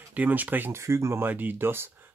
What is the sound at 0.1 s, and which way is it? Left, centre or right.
Speech, right.